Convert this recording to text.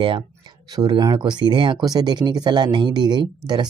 गया। सूर्य ग्रहण को सीधे आंखों से देखने की सलाह नहीं दी गई। दरअसल।